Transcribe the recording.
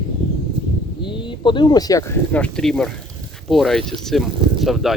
І подивимось, як наш трімер впорається з цим завданням.